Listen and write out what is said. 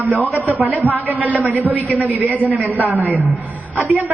ലോകത്ത് പല ഭാഗങ്ങളിലും അനുഭവിക്കുന്ന വിവേചനം എന്താണ് എന്ന്. അദ്ദേഹം.